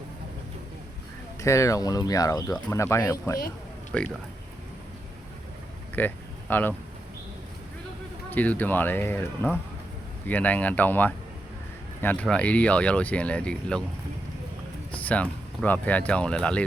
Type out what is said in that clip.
ထဲတော့ဝင်လို့မရတော့ဘူးသူကမနက်ပိုင်းပဲဖွင့်ပိတ်သွားကဲအားလုံးကျေးဇူးတင်ပါတယ်လို့နော်ဗီယက်နိုင်ငံတောင်ပိုင်းညာထရာဧရိယာကိုရောက်လို့ရှိရင်လည်းဒီလုံစံဘုရားဖះเจ้าကိုလည်းလာလေး။